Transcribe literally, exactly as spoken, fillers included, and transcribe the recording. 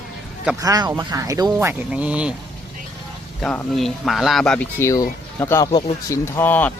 กับข้าวมาขายด้วยนี่ ก็มีหมาล่าบาร์บีคิว แล้วก็พวกลูกชิ้นทอด